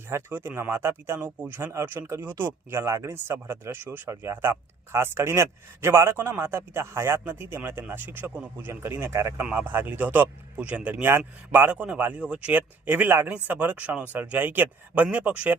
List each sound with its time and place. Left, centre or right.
0.1 s speech: right
9.4 s speech: right